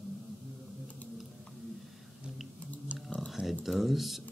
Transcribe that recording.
I'll hide those.